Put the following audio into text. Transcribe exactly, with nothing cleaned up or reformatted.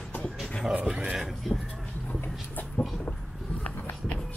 Oh man.